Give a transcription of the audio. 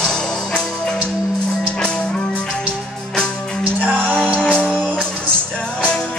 Don't stop.